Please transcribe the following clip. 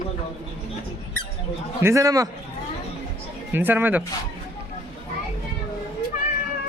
নিচে নামো, নিচে নামাই দাও।